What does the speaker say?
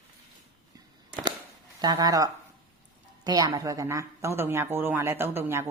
ဒါကတော့တဲ့ရမထွက်ကနာ339တော့ကလည်း339။